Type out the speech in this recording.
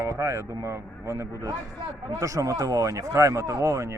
Гра. Я думаю, вони будуть не то, що мотивовані, вкрай мотивовані.